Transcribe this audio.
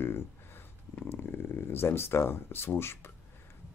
Zemsta służb.